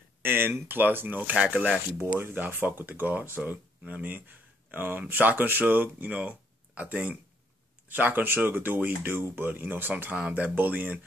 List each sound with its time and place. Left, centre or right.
0.2 s speech: right